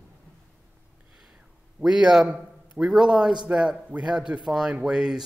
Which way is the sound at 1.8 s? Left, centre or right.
Centre.